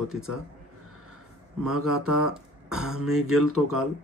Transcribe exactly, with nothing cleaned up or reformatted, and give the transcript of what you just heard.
तिचा. मग आता मी गेलतो काल.